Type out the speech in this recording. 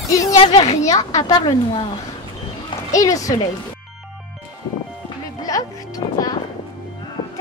Il n'y avait rien à part le noir et le soleil. Le bloc tomba.